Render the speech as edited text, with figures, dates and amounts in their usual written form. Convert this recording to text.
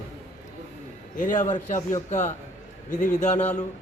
Area workshop యొక్క విధి విధానాలు.